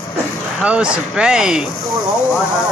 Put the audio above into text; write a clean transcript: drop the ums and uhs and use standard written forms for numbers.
House bang.